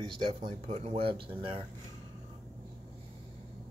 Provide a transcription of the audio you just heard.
He's definitely putting webs in there.